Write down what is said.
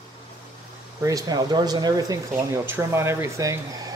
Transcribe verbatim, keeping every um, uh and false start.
Raised panel doors on everything, colonial trim on everything.